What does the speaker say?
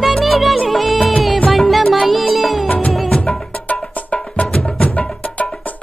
நிழலே வண்ணமயிலே.